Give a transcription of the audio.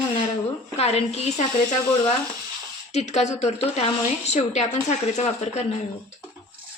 घालणार आहोत, कारण की साखरेचा गोडवा तितकाच उतरतो, त्यामुळे शेवटी आपण साखरेचा वापर करणार आहोत.